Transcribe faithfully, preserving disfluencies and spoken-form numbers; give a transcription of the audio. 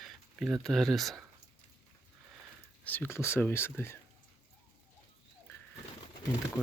Біля тигриса. Світло-сивий сидить. Він також.